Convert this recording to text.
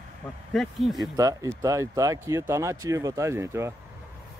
Até aqui em cima. E tá aqui, tá nativa, tá, gente? Ó.